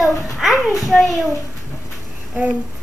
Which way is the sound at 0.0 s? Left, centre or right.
Centre.